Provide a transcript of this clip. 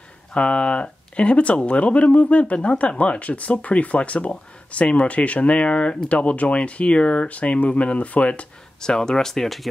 Inhibits a little bit of movement, but not that much. It's still pretty flexible. Same rotation there, double joint here, same movement in the foot. So the rest of the articulation.